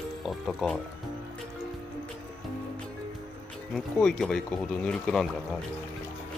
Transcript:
あったかい。向こう行けば行くほどぬるくなんじゃない？